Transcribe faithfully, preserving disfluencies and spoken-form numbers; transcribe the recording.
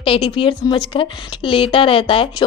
Teddy bear समझकर लेटा रहता है।